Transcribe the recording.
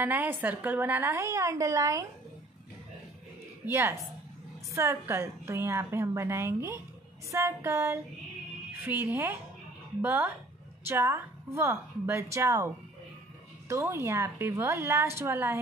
बनाना है, सर्कल बनाना है या underline? Yes, circle. तो यहाँ पे हम बनाएंगे सर्कल। फिर है ब चा व, बचाओ, तो यहाँ पे वह लास्ट वाला है।